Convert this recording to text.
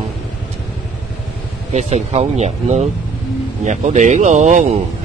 Cái sân khấu nhạc nước, nhạc cổ điển luôn.